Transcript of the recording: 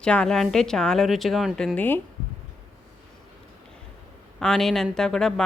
చాలా అంటే చాలా రుచిగా ఉంటుంది. ఆనియన్ అంతా కూడా.